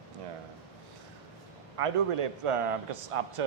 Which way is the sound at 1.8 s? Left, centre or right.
Right.